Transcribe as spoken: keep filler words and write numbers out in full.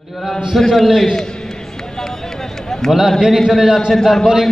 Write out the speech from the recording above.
ছেচল্লিশ। Bowler jenny চলে যাচ্ছেন তার বোলিং।